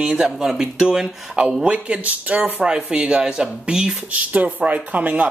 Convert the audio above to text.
Means I'm going to be doing a wicked stir fry for you guys, a beef stir fry coming up.